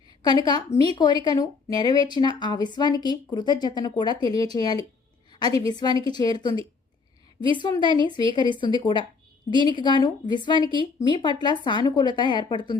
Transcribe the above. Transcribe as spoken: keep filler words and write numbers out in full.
కనుక మీ కోరికను నెరవేర్చిన ఆ విశ్వానికి కృతజ్ఞతను కూడా తెలియచేయాలి. అది విశ్వానికి చేరుతుంది. విశ్వం దాన్ని స్వీకరిస్తుంది కూడా. దీనికి గాను విశ్వానికి మీ పట్ల సానుకూలత ఏర్పడుతుంది.